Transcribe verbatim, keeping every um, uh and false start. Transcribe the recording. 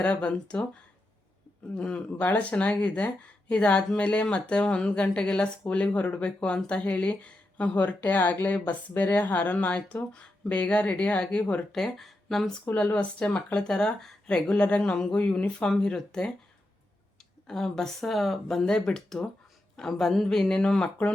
ಬಂತು. ಭಾಳ ಚೆನ್ನಾಗಿದೆ. ಇದಾದಮೇಲೆ ಮತ್ತೆ ಒಂದು ಗಂಟೆಗೆಲ್ಲ ಸ್ಕೂಲಿಗೆ ಹೊರಡಬೇಕು ಅಂತ ಹೇಳಿ ಹೊರಟೆ. ಆಗಲೇ ಬಸ್ ಬೇರೆ ಹಾರನ್ ಆಯಿತು. ಬೇಗ ರೆಡಿಯಾಗಿ ಹೊರಟೆ. ನಮ್ಮ ಸ್ಕೂಲಲ್ಲೂ ಅಷ್ಟೇ, ಮಕ್ಕಳ ಥರ ರೆಗ್ಯುಲರಾಗಿ ನಮಗೂ ಯೂನಿಫಾರ್ಮ್ ಇರುತ್ತೆ. ಬಸ್ ಬಂದೇ ಬಿಡ್ತು. ಬಂದ್ವಿ. ಇನ್ನೇನು ಮಕ್ಕಳು.